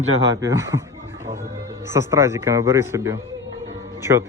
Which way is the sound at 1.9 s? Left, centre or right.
Centre.